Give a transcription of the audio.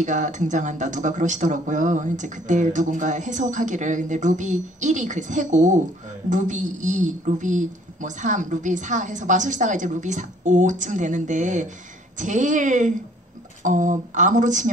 가 등장한다 누가 그러시더라고요. 이제 그때 누군가 해석하기를. 근데 루비 1이 그 새고 루비 2, 루비 뭐 3, 루비 4 해서 마술사가 이제 루비 4, 5쯤 되는데 제일 암으로 치면.